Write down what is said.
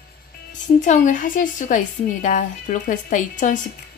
신청을 하실 수가 있습니다. 블록페스타 2010.